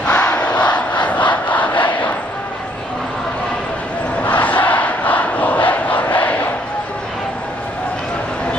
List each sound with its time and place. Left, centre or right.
0.0 s battle cry: left
4.2 s battle cry: left